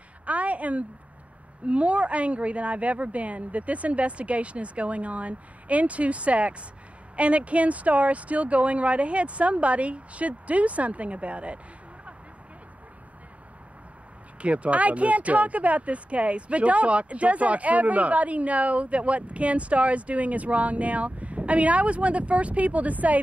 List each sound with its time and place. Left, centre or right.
0.2 s a sound: right
1.7 s speech: right
14.4 s speech: right